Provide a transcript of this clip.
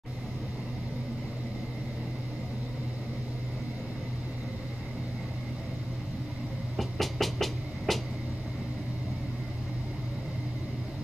(no speech)